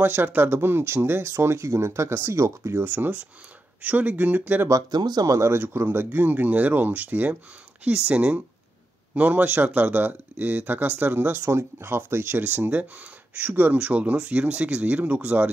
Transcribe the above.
Şartlarda bunun içinde son iki günün takası yok biliyorsunuz. Şöyle günlüklere baktığımız zaman aracı kurumda gün gün neler olmuş diye hissenin normal şartlarda takaslarında son hafta içerisinde şu görmüş olduğunuz 28 ve 29.